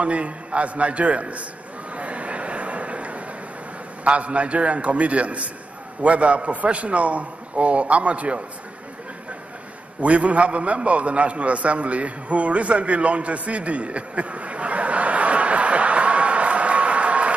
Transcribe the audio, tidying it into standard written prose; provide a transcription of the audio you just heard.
Money as Nigerians, as Nigerian comedians, whether professional or amateurs. We even have a member of the National Assembly who recently launched a CD.